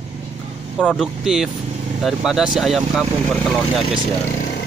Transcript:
produktif daripada si ayam kampung bertelurnya guys ya.